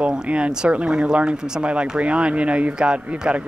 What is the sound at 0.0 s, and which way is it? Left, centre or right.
Speech, right.